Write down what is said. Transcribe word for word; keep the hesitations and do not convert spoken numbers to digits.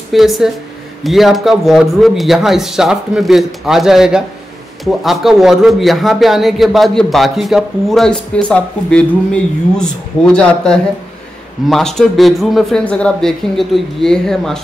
Space है। ये आपका वार्डरोब यहाँ इस शाफ्ट में आ जाएगा। तो आपका वार्डरोब यहाँ पे आने के बाद ये बाकी का पूरा स्पेस आपको बेडरूम में यूज़ हो जाता है। मास्टर बेडरूम में फ्रेंड्स अगर आप देखेंगे तो ये है मास्टर।